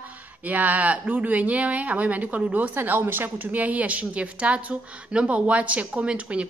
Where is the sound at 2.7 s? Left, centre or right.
Right.